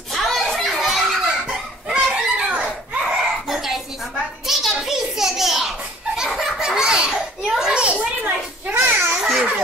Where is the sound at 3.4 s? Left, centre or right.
Centre.